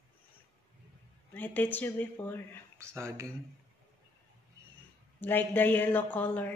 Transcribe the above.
I teach you before. Saging. Like the yellow color.